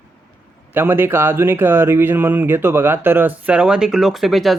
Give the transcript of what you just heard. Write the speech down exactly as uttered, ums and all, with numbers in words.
त्यामध्ये एक अजून एक रिव्हिजन म्हणून घेतो बघा. तर सर्वाधिक लोकसभेच्या.